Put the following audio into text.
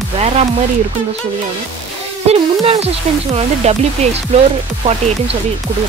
வேற மாதிரி இருக்குன்னு தான் சொல்லி ஆகணும். சரி, முன்னால் சஸ்பென்ஷன் வந்து WP Explore 48ன்னு சொல்லி கொடுக்குறாங்க.